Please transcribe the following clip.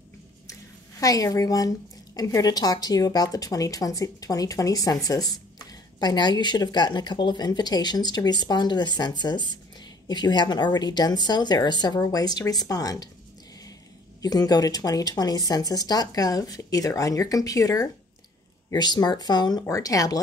Hi everyone, I'm here to talk to you about the 2020 census. By now you should have gotten a couple of invitations to respond to the census. If you haven't already done so, there are several ways to respond. You can go to 2020census.gov, either on your computer, your smartphone, or tablet.